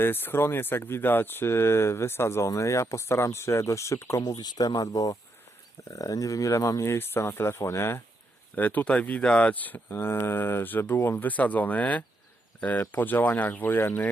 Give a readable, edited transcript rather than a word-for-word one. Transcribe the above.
Schron jest, jak widać, wysadzony. Ja postaram się dość szybko mówić temat, bo nie wiem, ile mam miejsca na telefonie. Tutaj widać, że był on wysadzony po działaniach wojennych.